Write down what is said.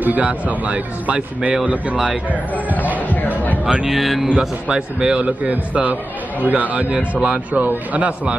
We got some like spicy mayo looking like onion. We got some spicy mayo looking stuff. We got onion, cilantro, not cilantro.